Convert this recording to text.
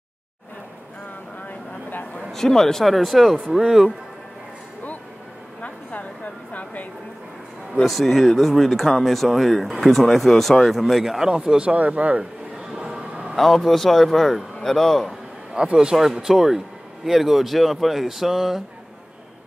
I ain't down for that one. She might have shot herself, for real. Oop, not she shot herself. You sound crazy. Let's see here. Let's read the comments on here. People when they feel sorry for Megan. I don't feel sorry for her. I don't feel sorry for her at all. I feel sorry for Tory. He had to go to jail in front of his son.